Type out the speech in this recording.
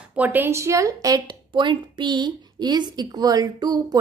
Potential at point P is equal to.